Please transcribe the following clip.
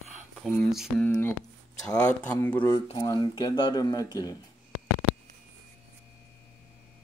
봄 16 자아탐구를 통한 깨달음의 길.